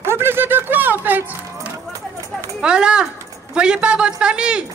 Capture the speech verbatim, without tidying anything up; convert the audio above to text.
Obligé de quoi en fait? Voilà, vous voyez pas votre famille.